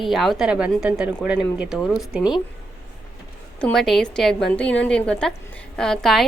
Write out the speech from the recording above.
ಯಾವ ಥರ ಬಂತಂತಲೂ ಕೂಡ ನಿಮಗೆ ತೋರಿಸ್ತೀನಿ. ತುಂಬ ಟೇಸ್ಟಿಯಾಗಿ ಬಂತು. ಇನ್ನೊಂದೇನು ಗೊತ್ತಾ, ಕಾಯಿ.